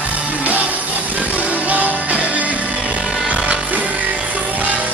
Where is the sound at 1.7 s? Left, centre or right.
Right.